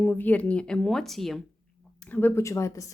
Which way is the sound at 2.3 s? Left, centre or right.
Left.